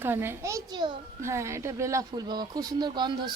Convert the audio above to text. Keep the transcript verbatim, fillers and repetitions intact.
এখানে। হ্যাঁ, এটা বেলা ফুল বাবা, খুব সুন্দর গন্ধ।